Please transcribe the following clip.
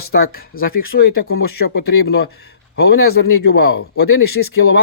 Так, зафіксуєте кому що потрібно. Головне, зверніть увагу, 1,6 кВт.